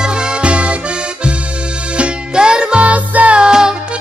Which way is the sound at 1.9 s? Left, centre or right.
Right.